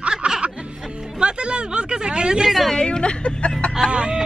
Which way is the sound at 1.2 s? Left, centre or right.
Right.